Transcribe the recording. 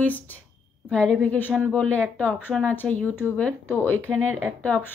Verification বলে একটা option আছে ইউটিউবের, তো এখানের একটা অপশন।